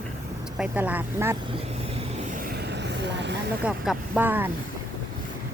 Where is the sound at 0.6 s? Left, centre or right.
Centre.